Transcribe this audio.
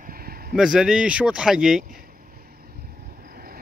Mazal-iyi cwiṭ-agi.